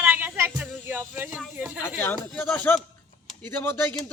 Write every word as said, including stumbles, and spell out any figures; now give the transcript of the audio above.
মারা গেছে একটা রোগী অপারেশন থিয়েটারে। আচ্ছা, এখন প্রিয় দর্শক, ইতিমধ্যেই কিন্তু।